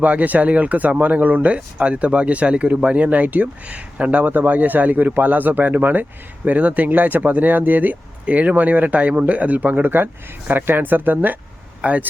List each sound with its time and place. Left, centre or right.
0.0 s speech: right